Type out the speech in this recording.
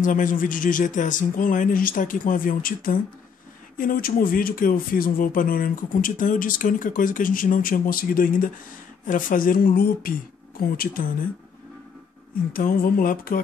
A mais um vídeo de GTA V Online. A gente está aqui com o avião Titan. E no último vídeo que eu fiz um voo panorâmico com o Titan, eu disse que a única coisa que a gente não tinha conseguido ainda era fazer um loop com o Titan, né? Então vamos lá, porque eu